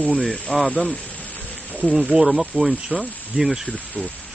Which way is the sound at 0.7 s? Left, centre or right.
Left.